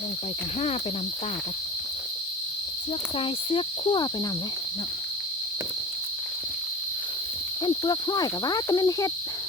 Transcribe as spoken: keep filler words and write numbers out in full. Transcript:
ลงไปกะห้าไปนำตากับ เสือกซ้ายเสือกขั้วไปนำเลยเนาะ เห็นเปลือกห้อยกับว่าแต่มันเห็ด